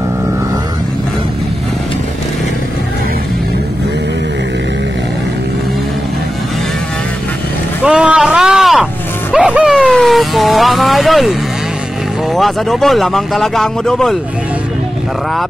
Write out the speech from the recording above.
Kuha! Woohoo! Kuha mga idol. Kuha sa double, lamang talaga ang mo double. Grabe.